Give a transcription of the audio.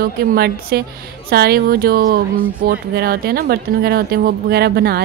कि मड से सारे वो जो पोट वगैरह होते हैं ना, बर्तन वगैरह होते हैं, वो वगैरह बना।